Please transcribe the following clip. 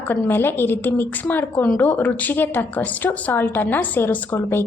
ಹಾಕಿದ್ಮೇಲೆ ಈ ರೀತಿ ಮಿಕ್ಸ್ ಮಾಡಿಕೊಂಡು ರುಚಿಗೆ ತಕ್ಕಷ್ಟು ಸಾಲ್ಟನ್ನು ಸೇರಿಸ್ಕೊಳ್ಬೇಕು.